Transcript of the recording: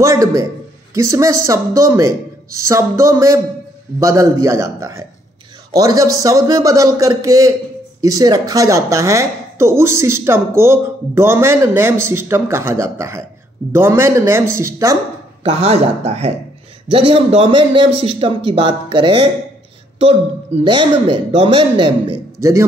Word में, किसमें, शब्दों में बदल दिया जाता है। और जब शब्द में बदल करके इसे रखा जाता है तो उस सिस्टम को domain name system कहा जाता है, domain name system कहा जाता है। यदि हम domain name system की बात करें तो नेम में, डोमेन नेम में यदि हम